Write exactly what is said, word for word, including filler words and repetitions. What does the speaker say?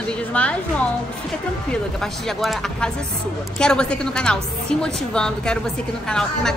Vídeos mais longos, fica tranquilo que a partir de agora a casa é sua. Quero você aqui no canal se motivando, quero você aqui no canal.